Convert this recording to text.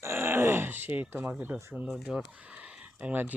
সেই তোমাকে তো সৌন্দর্য একনা।